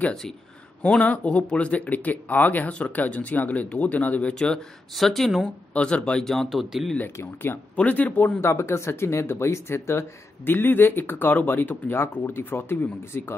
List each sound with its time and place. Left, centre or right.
0.8 s speech: left
4.9 s speech: centre
5.8 s speech: left
6.2 s speech: centre
6.5 s speech: centre
7.7 s speech: left
8.4 s speech: left
10.4 s speech: left